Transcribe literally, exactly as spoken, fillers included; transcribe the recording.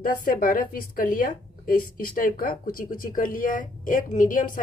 दस से बारह पीस कर लिया, इस इस टाइप का कुची कुची कर लिया है। एक मीडियम साइज।